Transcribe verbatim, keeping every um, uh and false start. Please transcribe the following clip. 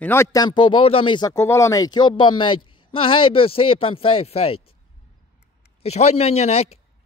Nagy tempóba odamész, akkor valamelyik jobban megy, már helyből szépen fej-fejt. És hagyj menjenek!